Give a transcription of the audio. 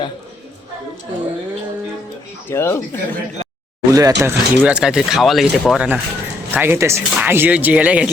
बोलूया आता युवराज काहीतरी खावायला घेते पोरांना. काय घेतेस? आई जेल्या घेतली.